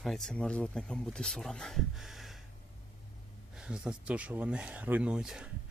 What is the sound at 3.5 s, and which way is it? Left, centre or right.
Speech, centre.